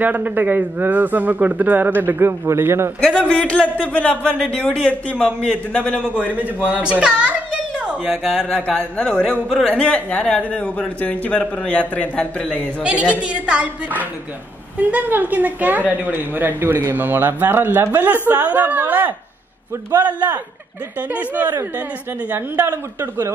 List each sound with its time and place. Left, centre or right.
0.0 s speech: right
3.0 s speech: centre
6.1 s speech: right
7.8 s a sound: centre
8.2 s speech: centre
8.5 s speech: centre
9.7 s speech: centre
12.8 s a woman's voice: centre